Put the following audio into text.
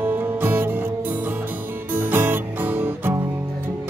(no speech)